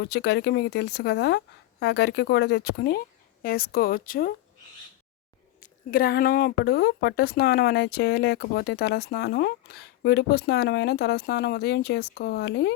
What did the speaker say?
గరిక మీకు తెలుసు కదా, ఆ గరిక కూడా తెచ్చుకుని వేసుకోవచ్చు. గ్రహణం అప్పుడు పట్టు స్నానం అనేది చేయలేకపోతే తలస్నానం, విడుపు స్నానమైన తలస్నానం ఉదయం చేసుకోవాలి.